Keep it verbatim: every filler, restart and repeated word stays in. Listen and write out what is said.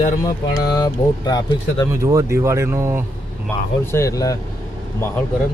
બજારમાં પણ બહુ ટ્રાફિક છે. તમે જુઓ, દિવાળીનો માહોલ છે એટલે માહોલ ગરમ.